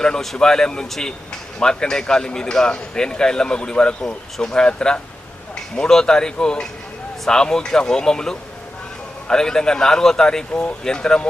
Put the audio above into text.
శివాలయం నుంచి మార్కండేయ కాలనీ మీదుగా రేణుకా ఎల్లమ్మ గుడి వరకు శోభాయాత్ర. 3వ తారీఖు సామూహిక హోమములు, అదేవిధంగా 4వ తారీఖు యంత్రము.